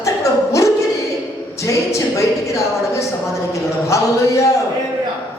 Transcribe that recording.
కూడా మురికిని జయించి బయటికి రావడమే సమాధిలోకి వెళ్ళడం. హల్లెలూయా.